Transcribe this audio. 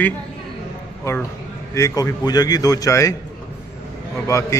और एक कॉफ़ी पूजा की, 2 चाय और बाकी।